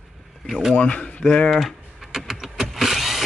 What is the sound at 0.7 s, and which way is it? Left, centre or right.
Speech, left.